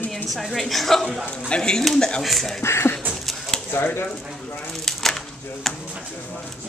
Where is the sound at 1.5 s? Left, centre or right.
Centre.